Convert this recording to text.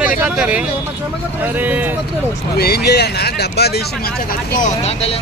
నువ్వేం చేయన్నా, డబ్బా తీసి మంచిగా కట్టుకో. దాంట్లో.